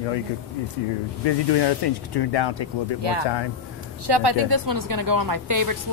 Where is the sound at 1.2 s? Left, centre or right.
Left.